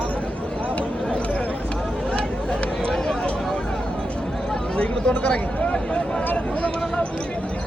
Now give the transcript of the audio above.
इकडे तोंड करा की.